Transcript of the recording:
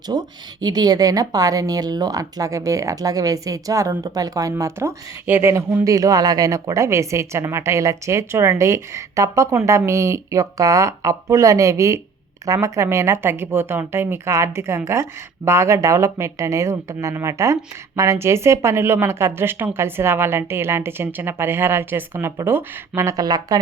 ఇది ఏదైనా పారే నీళ్ళలో అట్లాగే వేసేయచ్చు. ఆ 2 రూపాయల కాయిన్ మాత్రం ఏదైనా హుండీలో అలాగైనా కూడా వేసేయచ్చు అనమాట. ఇలా చేసి చూడండి, తప్పకుండా మీ యొక్క అప్పులు అనేవి క్రమక్రమేణా తగ్గిపోతూ ఉంటాయి. మీకు ఆర్థికంగా బాగా డెవలప్మెంట్ అనేది ఉంటుందన్నమాట. మనం చేసే పనిలో మనకు అదృష్టం కలిసి రావాలంటే ఇలాంటి చిన్న చిన్న పరిహారాలు చేసుకున్నప్పుడు మనకు లక్.